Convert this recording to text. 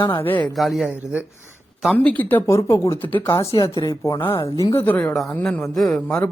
கஜானாவே காலியாயிருது. தம்பிக்கிட்ட பொறுப்பை கொடுத்துட்டு காசி யாத்திரை போன லிங்கதுரையோட அண்ணன் வந்து